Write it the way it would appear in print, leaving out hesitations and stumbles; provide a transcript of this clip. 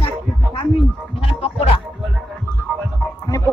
এখানে পকোড়া।